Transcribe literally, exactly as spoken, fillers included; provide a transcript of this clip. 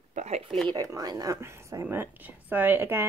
But hopefully you don't mind that so much. So again,